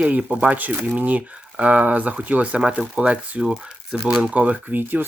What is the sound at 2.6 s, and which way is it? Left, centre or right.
Speech, centre.